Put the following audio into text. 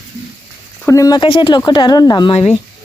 ఇప్పుడు నిమ్మకాయ చెట్లు ఒక్కటి రెండు అమ్మా ఇవి?